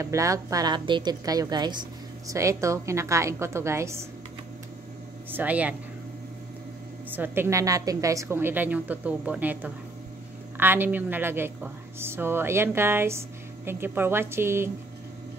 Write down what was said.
Vlog para updated kayo, guys. So ito, kinakain ko to, guys. So ayan. So tingnan natin, guys, kung ilan yung tutubo nito. 6 yung nalagay ko. So ayan, guys. Thank you for watching.